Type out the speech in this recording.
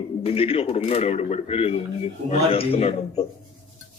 దీని దగ్గర ఒకడు ఉన్నాడు, వాడి పేరు ఏదో ఉంది, వాడు చేస్తున్నాడు అంతా.